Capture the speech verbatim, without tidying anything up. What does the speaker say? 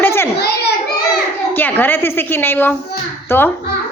છે ને? ક્યાં ઘરેથી શીખીને આવ્યો તો?